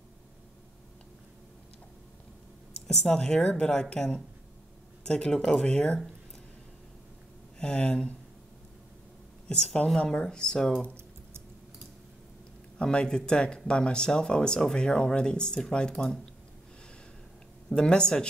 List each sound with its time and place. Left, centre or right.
2.7 s a sound: centre
3.1 s speech: centre
7.5 s speech: centre
9.5 s speech: centre
12.7 s speech: centre
17.6 s speech: centre